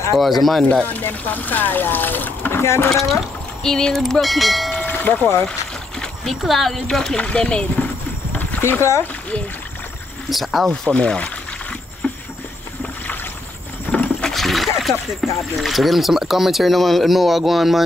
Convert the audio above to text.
Oh, as a man that. You can't do that, bro? He will broke it. Broke what? The claw will broke him, the head. Team claw? Yeah. It's an alpha male. So get him some commentary now, man. Know what go on, man.